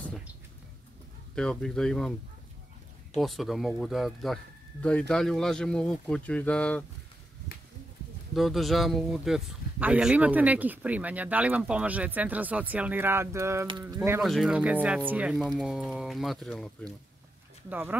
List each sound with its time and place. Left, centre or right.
1.3 s speech: centre
3.2 s speech: centre
8.4 s speech: centre